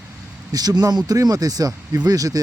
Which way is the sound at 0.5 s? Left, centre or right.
Right.